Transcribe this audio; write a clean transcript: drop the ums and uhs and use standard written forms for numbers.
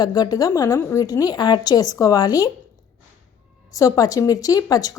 తగ్గట్టుగా మనం వీటిని యాడ్ చేసుకోవాలి. సో పచ్చిమిర్చి, పచ్చి.